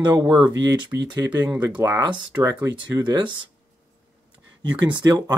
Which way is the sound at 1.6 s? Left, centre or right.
Right.